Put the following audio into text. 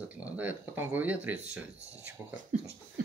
Да, это потом выветрится все, это чепуха. Потому что